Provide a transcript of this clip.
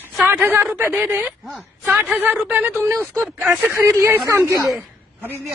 60,000 रुपए दे दे। 60,000 रुपए में तुमने उसको ऐसे खरीद लिया इस काम के लिए? खरीद लिया।